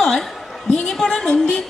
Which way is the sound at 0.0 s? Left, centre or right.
Centre.